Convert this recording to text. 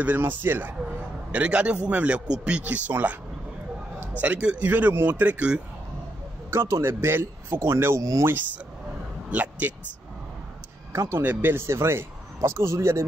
Événementiel. Regardez vous-même les copies qui sont là. C'est-à-dire qu'il vient de montrer que quand on est belle, il faut qu'on ait au moins la tête. Quand on est belle, c'est vrai. Parce qu'aujourd'hui, il y a des